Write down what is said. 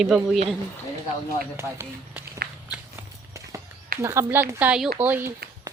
Babuyan. May tawag na water piping. Naka-vlog tayo, oy.